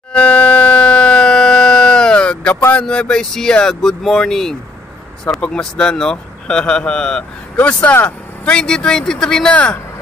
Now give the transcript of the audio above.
Gapan, Nueva Ecija, good morning. Sarap pagmasdan, no? Kamusta? 2023 na!